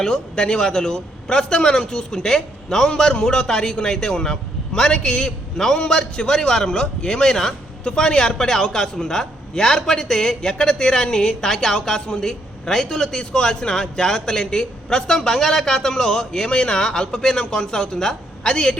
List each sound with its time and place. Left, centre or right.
0.0 s a man's voice: centre